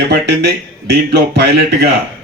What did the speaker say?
చేపట్టింది. దీంట్లో పైలట్ గా